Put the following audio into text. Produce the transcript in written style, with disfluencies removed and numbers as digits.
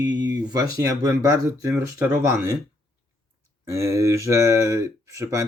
Właśnie ja byłem bardzo tym rozczarowany, że.